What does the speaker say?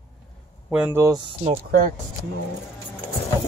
Windows, no cracks, no.